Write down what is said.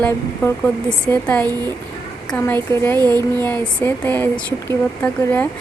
বরকত দিছে, তাই কামাই করে এই নিয়ে আইছে। তাই শুটকি ভর্তা করে।